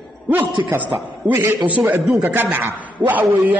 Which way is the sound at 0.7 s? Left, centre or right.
Centre.